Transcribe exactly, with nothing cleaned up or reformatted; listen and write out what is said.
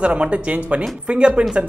மட்டும் சேஞ்ச் பண்ணி finger print.